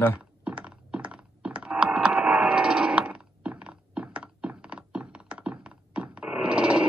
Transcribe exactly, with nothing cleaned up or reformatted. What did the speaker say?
Đây.